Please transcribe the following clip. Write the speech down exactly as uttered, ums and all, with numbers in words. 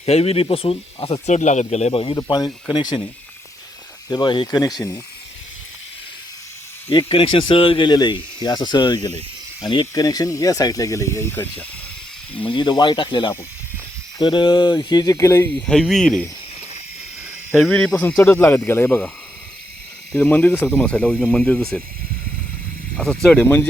ह्या विहिरीपासून असं चढ लागत गेलं. हे बघा, इथं पाणी कनेक्शन आहे. हे बघा, हे कनेक्शन आहे. एक कनेक्शन सरळ गेलेलं आहे, हे असं सरळ गेलं आहे आणि एक कनेक्शन या साईडला गेलं आहे, या इकडच्या. म्हणजे इथं वाय टाकलेलं आपण. तर अं, हे जे केलं आहे, ह्या विहीर आहे, ह्या विहिरीपासून चढच लागत गेला. हे बघा, तिथं मंदिर दिसेल तुम्हाला साईडला, इथं मंदिर दिसेल. असं चढ आहे म्हणजे.